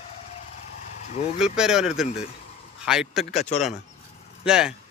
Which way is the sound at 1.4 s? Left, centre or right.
Centre.